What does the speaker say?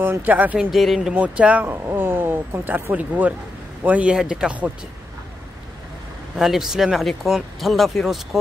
نتاع فين دايرين الموتى، وكم تعرفوا القور، وهي هذيك اخوتي. هالي بسلامه عليكم، تهلاو في روسكم.